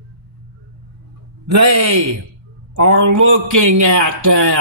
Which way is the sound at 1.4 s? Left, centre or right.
Right.